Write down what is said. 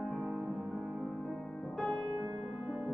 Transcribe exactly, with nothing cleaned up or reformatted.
(no speech)